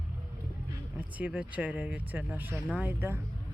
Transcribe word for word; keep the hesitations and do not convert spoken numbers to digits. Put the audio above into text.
А ці вечеряють, це наша Найда.